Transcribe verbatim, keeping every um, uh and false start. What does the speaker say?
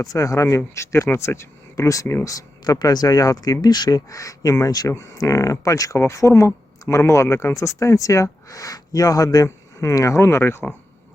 Це грамів чотирнадцять плюс-мінус. Трапляються ягодки більші і менші. Е, Пальчикова форма, мармеладна консистенція ягоди, грона рихла.